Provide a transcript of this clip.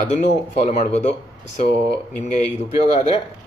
ಅದನ್ನು ಫಾಲೋ ಮಾಡ್ಬೋದು. ಸೊ ನಿಮಗೆ ಇದು ಉಪಯೋಗ ಆದರೆ.